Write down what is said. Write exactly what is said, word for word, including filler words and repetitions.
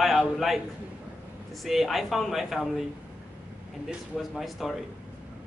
I would like to say I found my family, and this was my story.